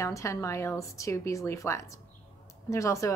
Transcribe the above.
Down 10 miles to Beezley Flats. There's also